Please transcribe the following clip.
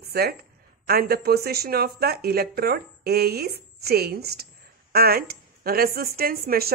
And the position of the electrode A is changed and resistance measurement.